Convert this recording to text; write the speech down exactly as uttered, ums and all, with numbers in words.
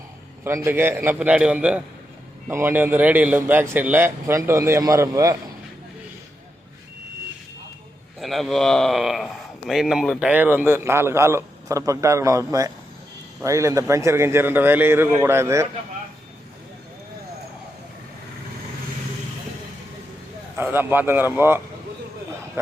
ஃப்ரண்ட்டுக்கு. என்ன பின்னாடி வந்து நம்ம வண்டி வந்து ரேடியல் பேக் சைடில், ஃப்ரண்ட்டு வந்து எம்ஆர்எஃப். ஏன்னா இப்போ மெயின் நம்மளுக்கு டயர் வந்து நாலு கால் பர்ஃபெக்டாக இருக்கணும் எப்பவுமே. வழியில் இந்த பஞ்சர் கிஞ்சர்ன்ற வேலையே இருக்கக்கூடாது. அதுதான் பார்த்துங்கிறப்போ.